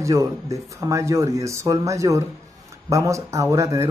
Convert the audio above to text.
Mayor, de Fa mayor y de Sol mayor, vamos ahora a tener